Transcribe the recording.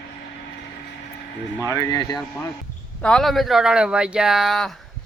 મારે ત્યાં 4-5. તો હાલો મિત્રો, અટાણે વાગ્યા.